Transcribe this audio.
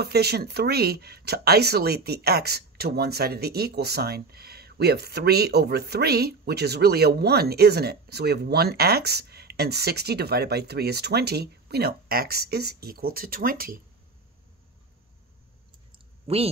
Coefficient 3 to isolate the x to one side of the equal sign. We have 3 over 3, which is really a 1, isn't it? So we have 1x, and 60 divided by 3 is 20. We know x is equal to 20. We